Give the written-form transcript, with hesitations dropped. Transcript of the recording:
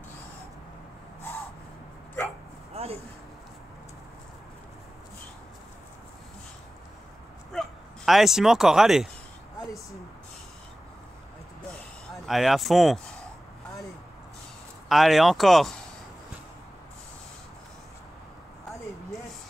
Allez. Allez, Sim, encore, allez. Allez, Sim. Allez, t'es bien, là. Allez. Allez, à fond. Allez. Allez, encore. Allez, yes.